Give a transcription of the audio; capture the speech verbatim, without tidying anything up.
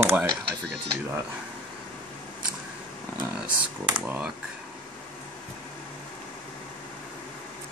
Oh, I, I forget to do that. Uh, scroll lock.